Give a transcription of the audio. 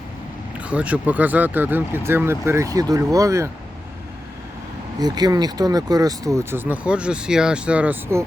Хочу показати один підземний перехід у Львові, яким ніхто не користується. Знаходжусь я зараз у